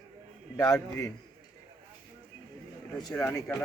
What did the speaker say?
Dark green, এটা হচ্ছে রানী colour.